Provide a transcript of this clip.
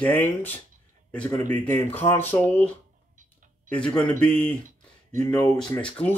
Games? Is it going to be a game console? Is it going to be, you know, some exclusive?